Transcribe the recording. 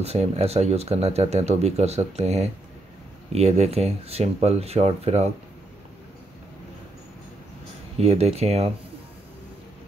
Same ऐसा use करना चाहते हैं तो भी कर सकते हैं। ये देखें simple short frock, ये देखें आप।